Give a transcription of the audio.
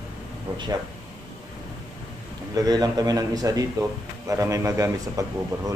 workshop. Naglagay lang kami ng isa dito para may magamit sa pag-overhaul.